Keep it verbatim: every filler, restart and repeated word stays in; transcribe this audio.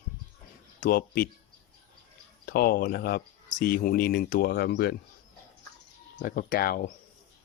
ตัวปิด ท่อนะครับสี่หูอีกหนึ่งตัวครับเพื่อน แล้วก็กาว